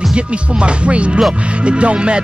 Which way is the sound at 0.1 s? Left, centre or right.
Right.